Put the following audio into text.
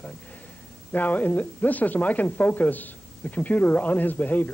Now, in this system, I can focus the computer on his behavior.